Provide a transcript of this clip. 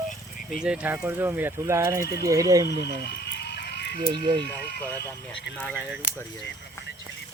વિજય ઠાકોર જો મેઠું લાયા નહીં તે બેહી રહ્યા એમની બે. શું કરે? મેઠું ના લાગે, શું કરીએ?